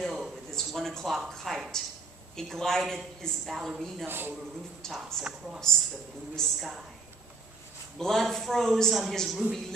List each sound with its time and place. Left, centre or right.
0.0 s a sound: centre
0.5 s a woman's voice: centre
4.0 s a man's voice: right
4.8 s a woman's voice: centre
8.0 s a woman's voice: centre